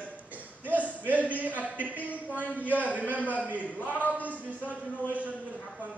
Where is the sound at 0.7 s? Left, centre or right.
Right.